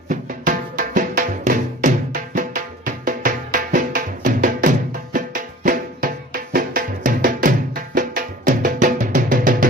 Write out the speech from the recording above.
(no speech)